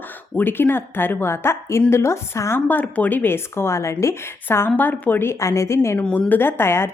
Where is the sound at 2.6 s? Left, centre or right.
Left.